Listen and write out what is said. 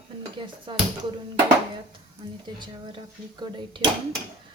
आपण गॅस चालू करून घेऊयात आणि त्याच्यावर आपली कढई ठेवून.